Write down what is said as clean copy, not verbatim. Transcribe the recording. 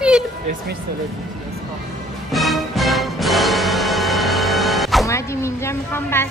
اسمش Celebrity Spa. اومدیم اینجا، می‌خوام.